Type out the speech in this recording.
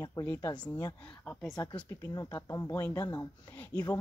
Colheitazinha, apesar que os pepinos não tá tão bom ainda não. E vou